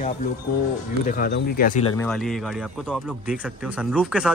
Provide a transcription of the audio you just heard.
आप लोग को व्यू दिखाता हूँ कि कैसी लगने वाली है ये गाड़ी आपको। तो आप लोग देख सकते हो सनरूफ के साथ।